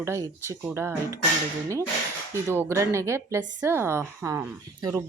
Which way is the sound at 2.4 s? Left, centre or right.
Centre.